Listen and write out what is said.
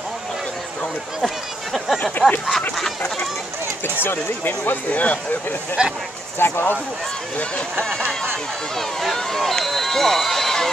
So did he. Maybe it was Yeah. Tackle eligible? Yeah.